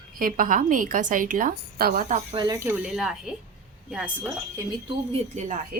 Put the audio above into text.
हे पहा, मी एका साईडला तवा तापवायला ठेवलेला आहे गॅसवर. हे मी तूप घेतलेलं आहे.